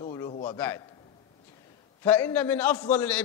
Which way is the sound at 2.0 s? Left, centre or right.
Centre.